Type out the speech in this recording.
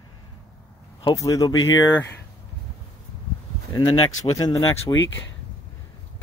Hopefully they'll be here within the next week.